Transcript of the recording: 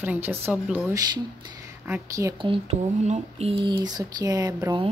Frente é só blush, aqui é contorno e isso aqui é bronze.